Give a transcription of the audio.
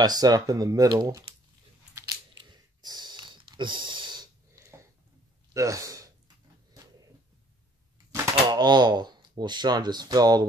I set up in the middle. Oh, well, Sean just fell all the